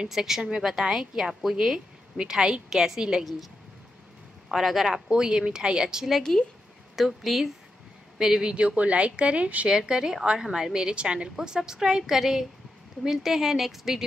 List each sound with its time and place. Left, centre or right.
0.1 s a woman's voice: centre
4.5 s a woman's voice: centre; by 9.7 s right
9.7 s a woman's voice: centre